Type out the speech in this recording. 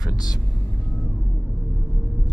Difference.